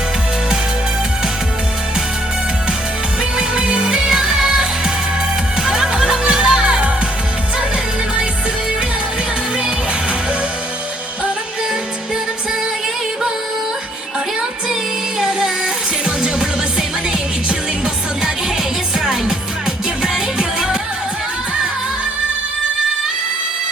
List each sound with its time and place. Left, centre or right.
3.3 s music: right
5.6 s music: centre
15.2 s music: centre
18.9 s music: centre